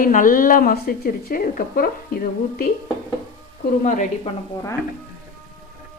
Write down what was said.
நல்லா மசிச்சிருச்சு. இதுக்கப்புறம் இதை ஊற்றி குருமா ரெடி பண்ண போகிறேன்.